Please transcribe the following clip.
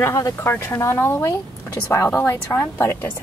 I don't have the car turned on all the way, which is why all the lights are on, but it does